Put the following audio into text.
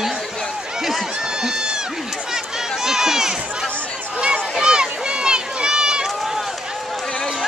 Hesse, Remix,